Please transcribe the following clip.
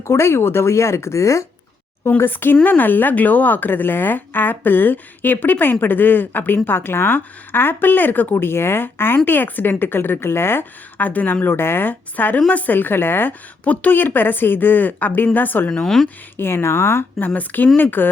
கூட உதவியாக இருக்குது. உங்கள் ஸ்கின்னை நல்லா க்ளோ ஆக்குறதுல ஆப்பிள் எப்படி பயன்படுது அப்படின்னு பார்க்கலாம். ஆப்பிளில் இருக்கக்கூடிய ஆன்டி ஆக்சிடென்ட்டுகள் இருக்குல்ல, அது நம்மளோட சரும செல்களை புத்துயிர் பெற செய்யுது அப்படின்னு தான் சொல்லணும். ஏன்னா நம்ம ஸ்கின்னுக்கு